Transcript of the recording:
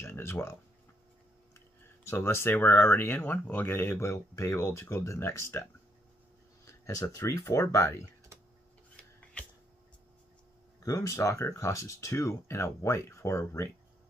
As well. So let's say we're already in one, we'll be able to go to the next step. Has a 3/4 body. Gloomstalker costs 2 and a white for a